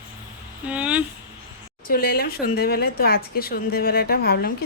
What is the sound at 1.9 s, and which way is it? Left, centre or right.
A woman's voice, left.